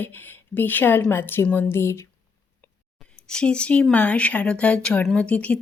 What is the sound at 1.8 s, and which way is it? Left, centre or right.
Speech, left.